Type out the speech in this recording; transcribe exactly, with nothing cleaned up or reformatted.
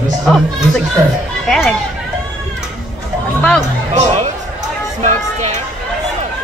Oh, it's like panic. Smoke. Smoke. Smoke stick.